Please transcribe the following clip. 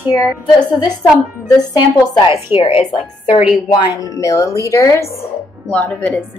Here. So the sample size here is like 31 milliliters. A lot of it is